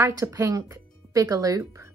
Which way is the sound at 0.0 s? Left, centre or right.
Right.